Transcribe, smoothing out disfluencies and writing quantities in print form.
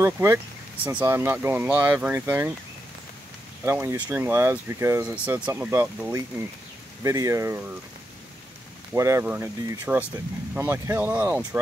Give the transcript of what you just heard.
Real quick, since I'm not going live or anything, I don't want to use Streamlabs because it said something about deleting video or whatever, and do you trust it? And I'm like, hell no, I don't trust.